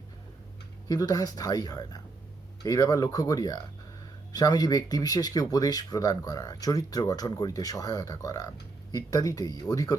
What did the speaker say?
কিন্তু তাহা স্থায়ী হয় না। এই ব্যাপার লক্ষ্য করিয়া স্বামীজি ব্যক্তিবিশেষকে উপদেশ প্রদান করা, চরিত্র গঠন করিতে সহায়তা করা ইত্যাদিতেই অধিকতর।